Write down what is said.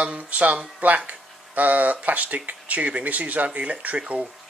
Some black plastic tubing. This is electrical.